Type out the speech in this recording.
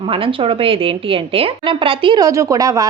మనం చూడబోయేది ఏంటి అంటే, మనం ప్రతిరోజు కూడా